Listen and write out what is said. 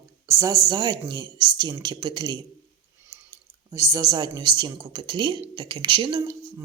За задні стінки петлі. Ось за задню стінку петлі таким чином.